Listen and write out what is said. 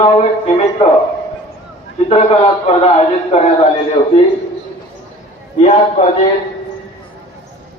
August निमित्त चित्रकला स्पर्धा आयोजित करण्यात आलेली होती. या स्पर्धेत.